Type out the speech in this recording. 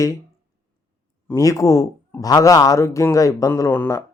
మీకు బాగా ఆరోగ్యంగా ఇబ్బందులు ఉన్న.